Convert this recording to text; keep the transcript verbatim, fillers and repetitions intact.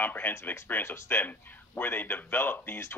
Comprehensive experience of STEM, where they develop these.